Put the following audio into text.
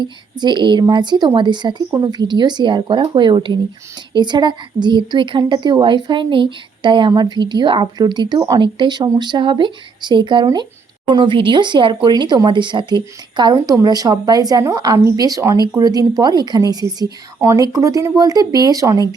যে এর মাঝে তোমাদের সাথে কোনো ভিডিও শেয়ার করা হয়ে ওঠেনি। এছাড়া যেহেতু এখানটাতে ওয়াইফাই নেই, তাই আমার ভিডিও আপলোড দিতেও অনেকটাই সমস্যা হবে, সেই কারণে কোনো ভিডিও শেয়ার করিনি তোমাদের সাথে। কারণ তোমরা সবাই জানো আমি বেশ অনেকগুলো দিন পর এখানে এসেছি। অনেকগুলো দিন বলতে বেশ অনেক।